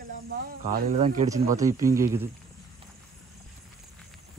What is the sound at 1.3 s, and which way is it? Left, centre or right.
Speech, centre.